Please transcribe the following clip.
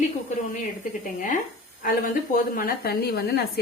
Cooker ஒன்று எடுத்துக்கிட்டேங்க. அதில் வந்து போதுமான தண்ணி வந்து நான்